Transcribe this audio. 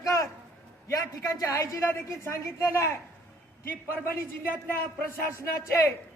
या ठिकाणच्या आयजीला देखील सांगितलेलं आहे की परभणी जिल्ह्यातल्या प्रशासनाचे.